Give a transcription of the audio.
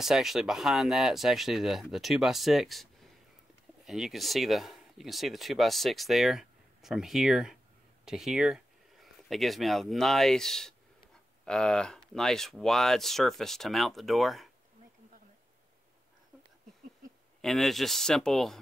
It's actually behind that. It's actually the 2x6, and you can see the 2x6 there from here to here. That gives me a nice wide surface to mount the door. And it's just simple.